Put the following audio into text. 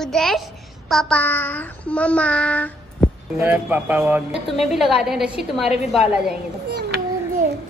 पापा मम्मा। पापा तुम्हें भी लगा दें रशी, तुम्हारे भी बाल आ जाएंगे।